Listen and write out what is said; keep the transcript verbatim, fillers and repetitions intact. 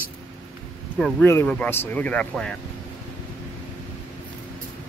Grow really robustly. Look at that plant.